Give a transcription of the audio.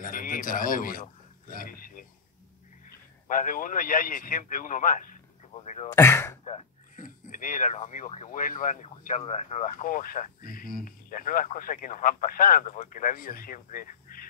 La respuesta era obvia. Claro. Sí, sí. Más de uno y hay siempre uno más, porque yo me gusta tener a los amigos que vuelvan, escuchar las nuevas cosas, y las nuevas cosas que nos van pasando, porque la vida siempre es.